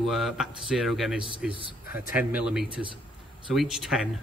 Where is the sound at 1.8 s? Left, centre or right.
Left.